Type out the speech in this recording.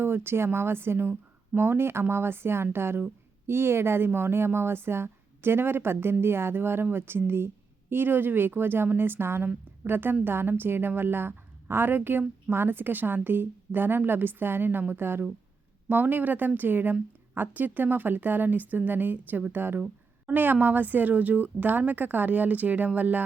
వచ్చే అమావాస్యను మౌని అమావాస్య అంటారు. ఈ ఏడాది మౌని అమావాస్య జనవరి 18 ఆదివారం వచ్చింది. ఈరోజు వేకువజామునే స్నానం, వ్రతం, దానం చేయడం వల్ల ఆరోగ్యం, మానసిక శాంతి, ధనం లభిస్తాయని నమ్ముతారు. మౌని వ్రతం చేయడం అత్యుత్తమ ఫలితాలను ఇస్తుందని చెబుతారు. మౌని అమావాస్య రోజు ధార్మిక కార్యాలు చేయడం వల్ల.